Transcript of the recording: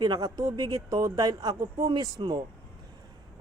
Pinakatubig ito dahil ako po mismo.